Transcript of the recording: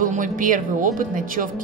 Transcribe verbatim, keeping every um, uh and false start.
Был мой первый опыт ночевки.